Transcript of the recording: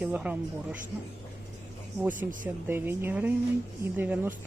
Кілограм борошна 89 гривень і 90.